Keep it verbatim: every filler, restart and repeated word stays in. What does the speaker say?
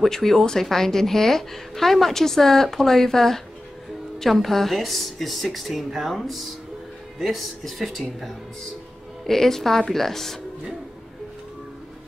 Which we also found in here. How much is the pullover jumper? This is sixteen pounds. This is fifteen pounds. It is fabulous. Yeah.